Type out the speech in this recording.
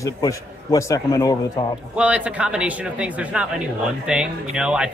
That push West Sacramento over the top? Well, it's a combination of things. There's not any one thing. You know, I